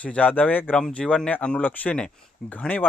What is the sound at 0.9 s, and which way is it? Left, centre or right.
Speech, left.